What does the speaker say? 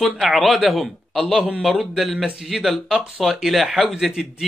أعراضهم. اللهم رد المسجد الأقصى إلى حوزة الدين.